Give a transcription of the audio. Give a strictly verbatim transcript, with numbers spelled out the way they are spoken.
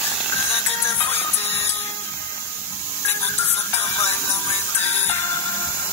Desde que te fuiste, tengo tu fantasma en la mente.